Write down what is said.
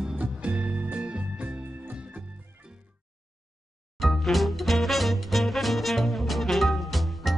(no speech)